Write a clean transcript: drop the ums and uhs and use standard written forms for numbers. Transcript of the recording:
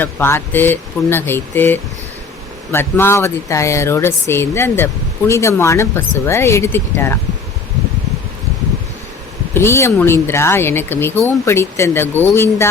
பார்த்து புன்னகைத்து பத்மாவதி தாயாரோடு சேர்ந்து அந்த புனிதமான பசுவை எடுத்துக்கிட்டாராம். பிரிய முனீந்திரா, எனக்கு மிகவும் பிடித்த இந்த கோவிந்தா